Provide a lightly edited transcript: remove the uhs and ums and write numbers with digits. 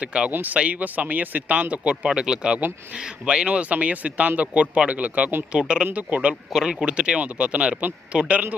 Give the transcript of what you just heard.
க்காகவும் சைவ சமய சித்தாந்த கோட்பாடுகளுக்காகவும் வைணவ சமய சித்தாந்த கோட்பாடுகளுக்காகவும் தொடர்ந்து குரல் கொடுத்துட்டே வந்து பார்த்தோன்னா இருப்பேன். தொடர்ந்து.